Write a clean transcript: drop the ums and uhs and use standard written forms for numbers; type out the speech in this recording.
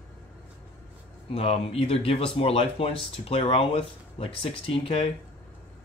Either give us more life points to play around with, like 16k.